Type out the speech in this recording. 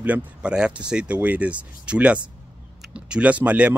But I have to say it the way it is. Julius Malema.